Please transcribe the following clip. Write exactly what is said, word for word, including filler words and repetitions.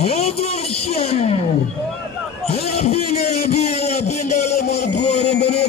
Aya pinga, ya pinga, ya pinga le mor buore.